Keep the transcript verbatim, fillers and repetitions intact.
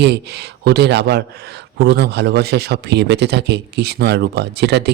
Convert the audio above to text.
ওদের আবার পুরনো ভালোবাসা সব ফিরে পেতে থাকে কৃষ্ণ আর রূপা, যেটা।